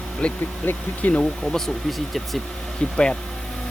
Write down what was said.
เล็กพริกขี้หนูโคมัตสุ PC 70-8